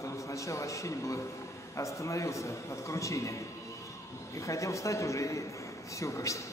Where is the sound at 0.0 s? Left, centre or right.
Left.